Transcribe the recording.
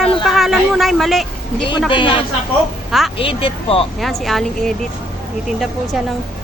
Anong pangalan mo, Nay? Mali. Hindi ko na Edith. Ha? Edith po. Yan, si Aling Edith. Titinda po siya ng